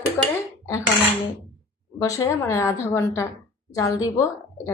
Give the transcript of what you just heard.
কুকারে এখন আমি বসাই মানে আধা ঘন্টা জাল দিব। এটা।